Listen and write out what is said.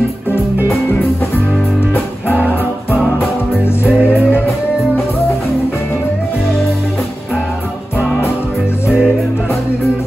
How far is heaven? How far is heaven?